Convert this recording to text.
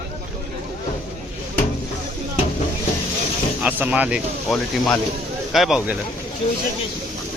असा माल आहे, क्वालिटी माल आहे. काय भाव गेला?